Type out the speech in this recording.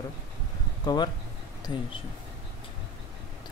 Cover થઈ જશે.